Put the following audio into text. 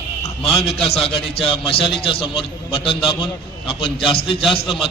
महाविकास आघाडीच्या मशालीच्या समोर बटन दाबून आपण जास्तीत जास्त मत.